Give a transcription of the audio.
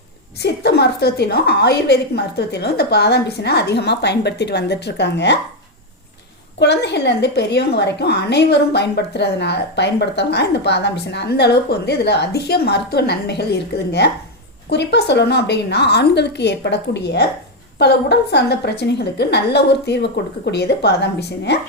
சித்த மருத்துவத்திலும் ஆயுர்வேதிக் மருத்துவத்திலும் இந்த பாதாம் பிசினை அதிகமாக பயன்படுத்திட்டு வந்துட்டுருக்காங்க. குழந்தைகள்லேருந்து பெரியவங்க வரைக்கும் அனைவரும் பயன்படுத்தலாம் இந்த பாதாம் பிசினை. அந்த அளவுக்கு வந்து இதில் அதிக மருத்துவ நன்மைகள் இருக்குதுங்க. குறிப்பாக சொல்லணும் அப்படின்னா ஆண்களுக்கு ஏற்படக்கூடிய பல உடல் சார்ந்த பிரச்சனைகளுக்கு நல்ல ஒரு தீர்வை கொடுக்கக்கூடியது பாதாம் பிசினு.